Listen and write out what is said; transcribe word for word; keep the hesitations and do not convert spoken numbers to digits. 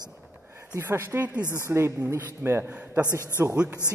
Sie versteht dieses Leben nicht mehr, das sich zurückzieht.